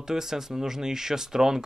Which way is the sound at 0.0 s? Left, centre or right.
Centre.